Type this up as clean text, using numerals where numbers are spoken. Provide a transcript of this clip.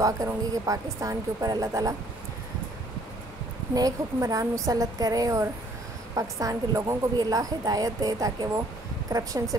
दुआ करूँगी कि पाकिस्तान के ऊपर अल्लाह ताला नेक हुक्मरान मुसल्लत करे और पाकिस्तान के लोगों को भी अल्लाह हिदायत दे ताकि वो करप्शन से।